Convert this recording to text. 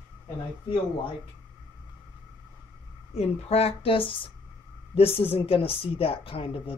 And I feel like in practice, this isn't going to see that kind of a